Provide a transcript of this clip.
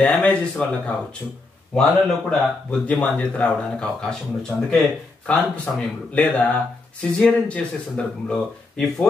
Damages వల్ల కావచ్చు, వాళ్ళలో కూడా బుద్ధిమాంద్యత రావడానికి అవకాశం ఉండొచ్చు. అందుకే కాన్పు సమయంలో లేదా సిజేరియన్ చేసే సందర్భంలో ఈ 4